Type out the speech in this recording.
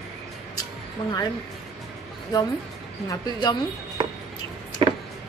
មួយថ្ងៃយំថ្ងៃពីរយំ។